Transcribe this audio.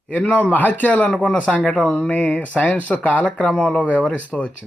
ఎన్నో మహత్యాలు అనుకున్న సంఘటనల్ని సైన్స్ కాలక్రమంలో వివరిస్తూ వచ్చింది.